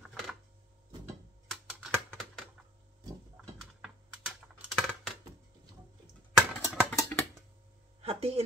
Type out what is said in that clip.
Hatiin.